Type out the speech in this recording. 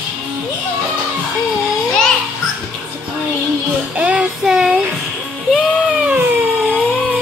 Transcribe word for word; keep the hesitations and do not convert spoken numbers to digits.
U S A. Yeah!